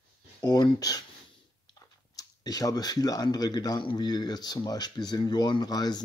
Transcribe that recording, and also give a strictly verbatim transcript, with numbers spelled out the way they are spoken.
Und ich habe viele andere Gedanken, wie jetzt zum Beispiel Seniorenreisen.